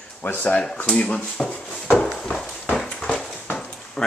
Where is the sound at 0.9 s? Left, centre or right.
Centre.